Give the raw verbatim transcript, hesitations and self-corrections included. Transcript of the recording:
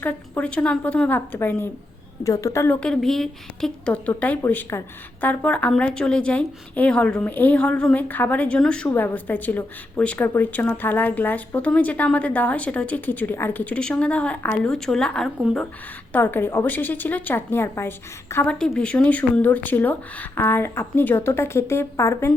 পরিচ্ছন্ন আমি প্রথমে ভাবতে পারিনি, যতটা লোকের ভিড় ঠিক ততটাই পরিষ্কার। তারপর আমরা চলে যাই এই হলরুমে। এই হলরুমে খাবারের জন্য সুব্যবস্থা ছিল, পরিষ্কার পরিচ্ছন্ন থালা, গ্লাস। প্রথমে যেটা আমাদের দেওয়া হয় সেটা হচ্ছে খিচুড়ি, আর খিচুড়ির সঙ্গে দেওয়া হয় আলু, ছোলা আর কুমড়োর তরকারি। অবশেষে ছিল চাটনি আর পায়েস। খাবারটি ভীষণই সুন্দর ছিল, আর আপনি যতটা খেতে পারবেন।